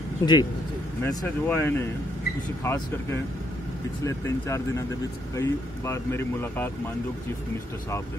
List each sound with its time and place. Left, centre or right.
0.2 s speech: centre